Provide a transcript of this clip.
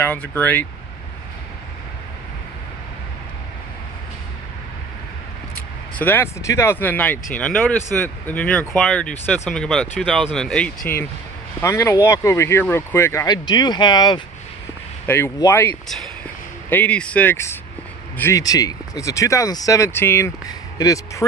Sounds great. So that's the 2019. I noticed that in your inquiry you said something about a 2018. I'm gonna walk over here real quick. I do have a white 86 GT. It's a 2017. It is